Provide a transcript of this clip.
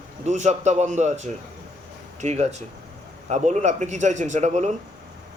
2 সপ্তাহ বন্ধ আছে, ঠিক আছে। হ্যাঁ বলুন, আপনি কী চাইছেন সেটা বলুন।